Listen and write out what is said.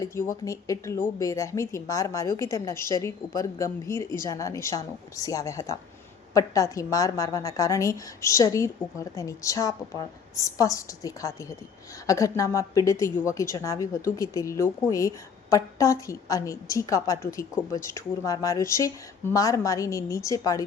યુવકને એટલો બેરહેમીથી માર માર્યો કે તેમના શરીર ઉપર ગંભીર ઈજાના નિશાનો ઉપસી આવ્યા હતા. પટ્ટાથી માર મારવાના કારણે શરીર ઉપર તેની છાપ પણ સ્પષ્ટ દેખાતી હતી. આ ઘટનામાં પીડિત યુવકે જણાવ્યું હતું કે તે લોકોએ પટ્ટાથી અને ઢીકાપાટુથી ખૂબ જ ઢોર માર માર્યો છે. માર મારીને નીચે પાડી.